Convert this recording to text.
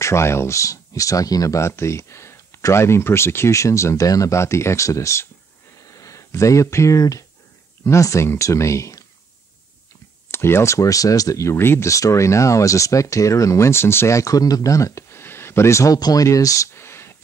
Trials. He's talking about the driving persecutions and then about the Exodus. They appeared nothing to me. He elsewhere says that you read the story now as a spectator and wince and say, I couldn't have done it. But his whole point is,